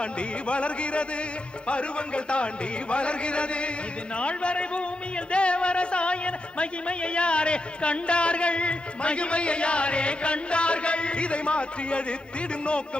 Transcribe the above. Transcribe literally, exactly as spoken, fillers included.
தாண்டி வளர்கிறது, பருவங்கள் தாண்டி வளர்கிறது. இது நாள் வரை பூமியில் தேவரசாயன மகிமையை யாரே கண்டார்கள், மகிமையை யாரே கண்டார்கள். இதை மாற்றி அழித்திடும் நோக்கம்.